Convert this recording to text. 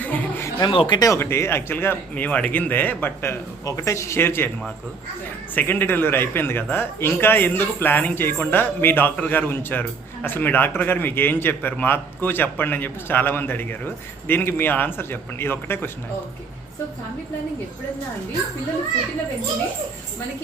మేము ఒకటే ఒకటి యాక్చువల్గా మేము అడిగిందే, బట్ ఒకటే షేర్ చేయండి మాకు. సెకండ్ డెలివరీ అయిపోయింది కదా, ఇంకా ఎందుకు ప్లానింగ్ చేయకుండా మీ డాక్టర్ గారు ఉంచారు? అసలు మీ డాక్టర్ గారు మీకు ఏం చెప్పారు, మాకు చెప్పండి అని చెప్పి చాలామంది అడిగారు. దీనికి మీ ఆన్సర్ చెప్పండి. ఇది ఒకటే question. Okay, so family planning ఎప్పుడన్నా అండి, పిల్లలు పుట్టిన వెంటనే మనకి.